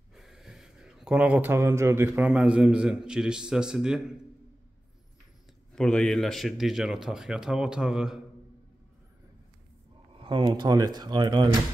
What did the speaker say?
Qonaq otağını gördük. Bura mənzilimizin giriş hissəsidir. Burada yerləşir digər otaq, yataq otağı. Hamam, tualet ayrı-ayrılıqdadır.